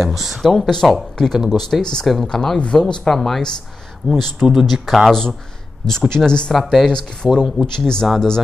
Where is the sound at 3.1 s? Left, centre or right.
Centre.